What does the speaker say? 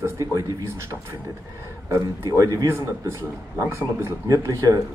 Dass die Oide Wiesn stattfindet. Die Oide Wiesn ein bissel langsamer, ein bissel gemütlicher.